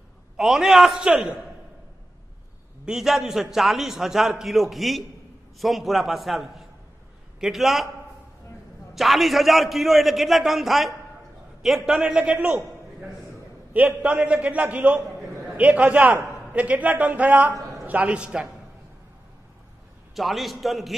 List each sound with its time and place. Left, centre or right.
0.4 s a man's voice: centre
2.8 s a man's voice: centre
8.9 s a man's voice: centre
14.0 s a man's voice: centre
20.2 s a man's voice: centre